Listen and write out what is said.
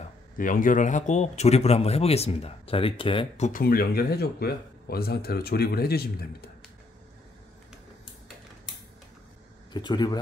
연결을 하고 조립을 한번 해보겠습니다. 자, 이렇게 부품을 연결해 줬고요. 원상태로 조립을 해주시면 됩니다. 이렇게 조립을.